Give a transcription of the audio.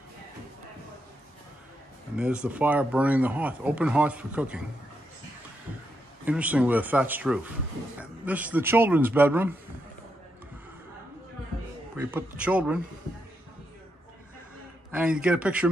And there's the fire burning the hearth. Open hearth for cooking. Interesting with a thatched roof. This is the children's bedroom, where you put the children. And you get a picture of